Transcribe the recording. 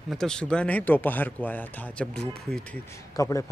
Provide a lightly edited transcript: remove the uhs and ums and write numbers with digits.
मतलब सुबह नहीं दोपहर को आया था जब धूप हुई थी, कपड़े।